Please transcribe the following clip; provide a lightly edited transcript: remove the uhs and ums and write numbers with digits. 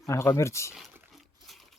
आणि हो का मिरची.